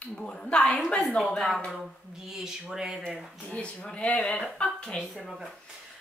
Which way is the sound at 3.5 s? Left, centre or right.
Left.